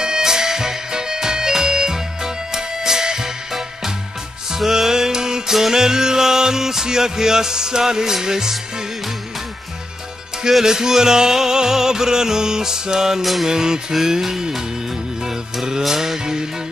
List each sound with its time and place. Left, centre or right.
0.0 s music: centre
4.6 s music: centre
10.6 s music: centre
13.2 s music: centre
13.5 s music: right